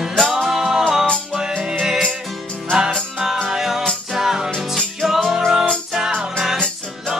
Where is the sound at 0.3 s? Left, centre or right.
Centre.